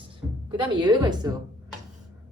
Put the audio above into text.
그 다음에 예외가 있어요.